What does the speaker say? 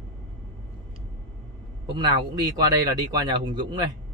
Hôm nào cũng đi qua đây là đi qua nhà Hùng Dũng đây.